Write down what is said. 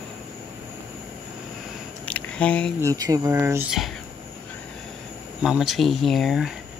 Hey YouTubers, Mama T here.